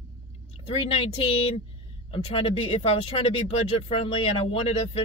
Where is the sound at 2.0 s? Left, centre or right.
Centre.